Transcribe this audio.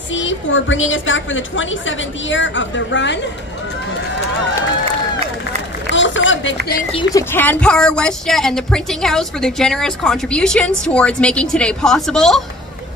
For bringing us back for the 27th year of the run. Also, a big thank you to Canpar, WestJet, and the Printing House for their generous contributions towards making today possible.